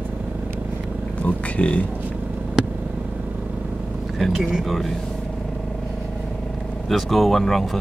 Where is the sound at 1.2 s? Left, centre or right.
Left.